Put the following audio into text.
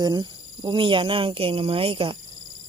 บ่มียานางแกงหน่อไม้กะ